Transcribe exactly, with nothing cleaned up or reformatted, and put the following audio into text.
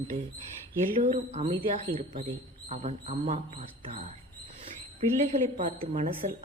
எல்லோரும் அமைதியாக இருப்பதை அவன் அம்மா பார்த்தார். பிள்ளைகளை பார்த்து மனசில்.